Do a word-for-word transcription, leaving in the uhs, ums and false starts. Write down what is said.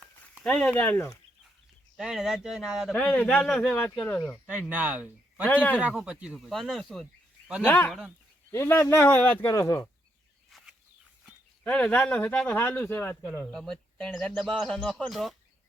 ત્રણ હજાર નો. ત્રણ હજાર ચોય ના આવે તો. ત્રણ હજાર નો છે, વાત કરો છો. ત્રણ ના આવે, પચીસો રાખો, પચીસો પચીસો. પંદરસો જ. પંદરસો હેડો ને. એટલા જ ના હોય, વાત કરો છો. ત્રણ હજાર નો છે, તાકો સાલું છે, વાત કરો છો. તમે ત્રણ હજાર દબાવો છો, નોખો ને રો.